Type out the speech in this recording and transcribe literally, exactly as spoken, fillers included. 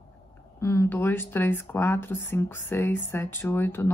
Um, dois, três, quatro, cinco, seis, sete, oito, nove.